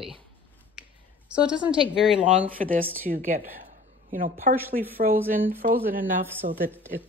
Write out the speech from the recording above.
So it doesn't take very long for this to get, you know, partially frozen, frozen enough so that it